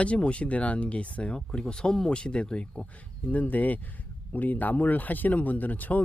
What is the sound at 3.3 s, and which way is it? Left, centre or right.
Speech, left.